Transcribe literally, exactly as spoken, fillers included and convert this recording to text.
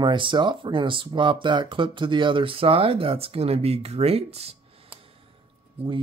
Myself, we're gonna swap that clip to the other side. That's gonna be great. We